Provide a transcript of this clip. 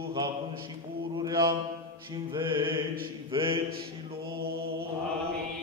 Duh, acum și pururea și în vecii vecilor. Amin.